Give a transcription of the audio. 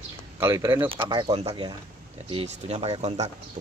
Kalau wiper ini pakai kontak ya. Jadi situnya pakai kontak.